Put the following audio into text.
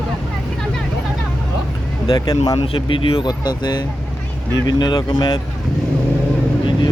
দেখেন মানুষের ভিডিও করতেছে, বিভিন্ন রকমের ভিডিও।